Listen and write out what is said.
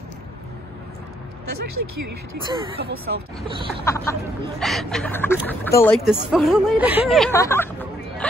That's actually cute. You should take a couple self. They'll like this photo later. Yeah.